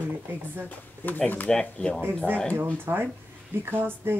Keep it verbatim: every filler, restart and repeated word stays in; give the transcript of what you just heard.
Exact, Exactly on time. exactly On time because they.